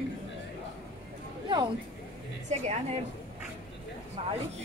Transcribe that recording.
Ja, und sehr gerne male ich.